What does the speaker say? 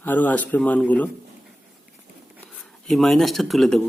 আরও আসবে মানগুলো। এই মাইনাসটা তুলে দেবো।